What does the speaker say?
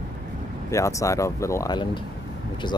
The outside of Little Island, which is